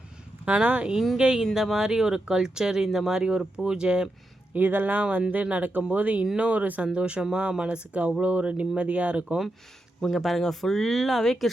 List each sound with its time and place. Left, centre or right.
0.4 s speech: right
1.5 s speech: centre
3.2 s speech: right
4.5 s speech: right
5.3 s speech: right
6.3 s speech: right
6.9 s speech: right
10.0 s speech: centre